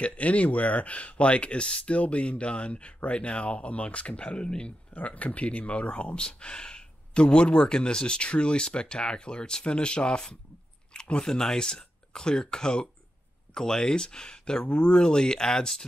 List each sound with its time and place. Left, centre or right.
0.0 s speech: left
4.9 s speech: left; by 15.8 s centre